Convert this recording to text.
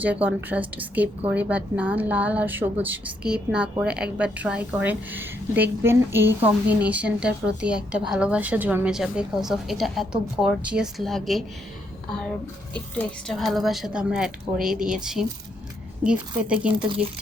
Contrast skip করি, but না, লাল আর সবুজ স্কিপ না করে একবার ট্রাই করেন, দেখবেন এই কম্বিনেশনটার প্রতি একটা ভালোবাসা জন্মে যাবে, because of এটা এত গর্জিয়াস লাগে। আর একটু এক্সট্রা ভালোবাসা তো আমরা অ্যাড করেই দিয়েছি। গিফট পেতে কিন্তু গিফট।